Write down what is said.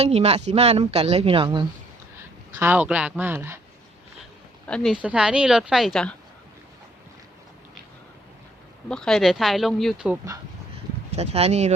หิมะสิมานำกันเลยพี่น้องมึง ขาวออกหลากมากละ อันนี้สถานีรถไฟจ้ะ บ่ใครได้ถ่ายลง YouTube สถานีร